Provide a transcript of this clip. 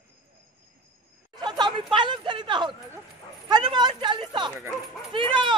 आम्ही पालन करीत आहोत. हनुमान चालीसा, श्रीराम.